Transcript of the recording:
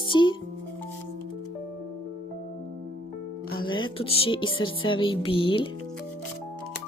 Але тут ще і серцевий біль.